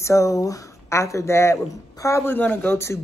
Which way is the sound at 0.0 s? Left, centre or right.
Left.